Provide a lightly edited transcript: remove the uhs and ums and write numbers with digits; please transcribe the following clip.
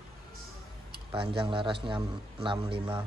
Panjang larasnya 65.